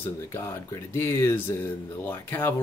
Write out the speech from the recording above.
and the Guard Grenadiers and the light cavalry.